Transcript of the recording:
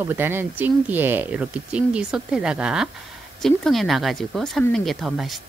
보다는 찜기에 이렇게 찜기 솥에다가 찜통에 놔가지고 삶는 게 더 맛있.